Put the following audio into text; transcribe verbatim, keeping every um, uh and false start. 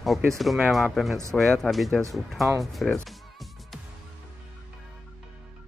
Office room है, वहाँ पे मैं सोया था, अभी जस्ट उठा हूँ फ्रेश।